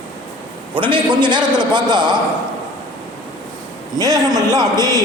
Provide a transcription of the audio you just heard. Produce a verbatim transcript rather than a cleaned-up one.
உடனே கொஞ்ச நேரத்தில் பார்த்தா மேகமெல்லாம் அப்படியே.